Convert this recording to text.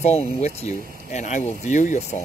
Phone with you, and I will view your phone.